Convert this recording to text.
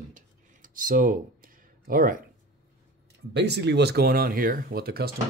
So, all right. Basically what's going on here, what the customer